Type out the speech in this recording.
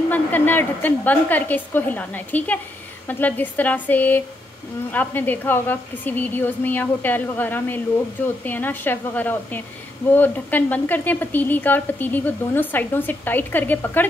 बंद करना है और ढक्कन बंद करके इसको हिलाना है, ठीक है। मतलब जिस तरह से आपने देखा होगा किसी वीडियोस में या होटल वगैरह में लोग जो होते हैं ना, शेफ़ वगैरह होते हैं, वो ढक्कन बंद करते हैं पतीली का और पतीली को दोनों साइडों से टाइट करके पकड़।